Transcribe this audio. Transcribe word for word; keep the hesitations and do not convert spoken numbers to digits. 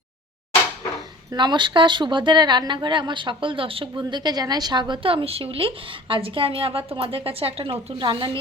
নমস্কার, সুভদ্রা রান্নাঘরে আমার সকল দর্শক বন্ধুকে জানাই স্বাগত। আমি শিউলি। আজকে আমি আবার তোমাদের কাছে একটা নতুন রান্না নিয়ে।